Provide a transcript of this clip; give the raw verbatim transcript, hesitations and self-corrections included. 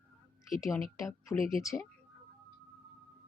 এটি অনেকটা ফুলে গেছে।